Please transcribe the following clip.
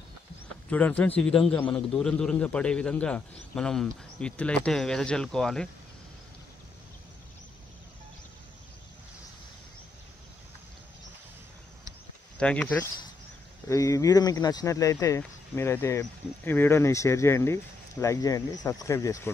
చూడండి ఫ్రెండ్స్, ఈ విధంగా మనకు దూరం దూరంగా పడే విధంగా మనం విత్తులైతే వెదజల్లుకోవాలి. Thank you friends. ఈ వీడియో మీకు నచ్చినట్లయితే మీరైతే ఈ వీడియోని షేర్ చేయండి, లైక్ చేయండి, సబ్స్క్రైబ్ చేసుకోండి.